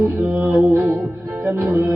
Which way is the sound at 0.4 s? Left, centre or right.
Right.